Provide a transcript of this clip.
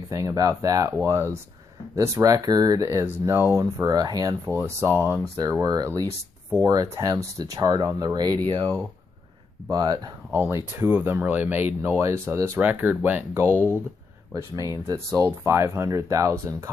Thing about that was this record is known for a handful of songs. There were at least 4 attempts to chart on the radio, but only 2 of them really made noise. So this record went gold, which means it sold 500,000